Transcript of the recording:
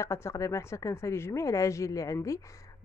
تقريبا حتى كنسالي جميع العجين اللي عندي.